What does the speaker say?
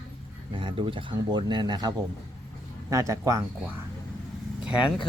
นะดูจากข้างบนเนี่ยนะครับผม น่าจะกว้างกว่า แขน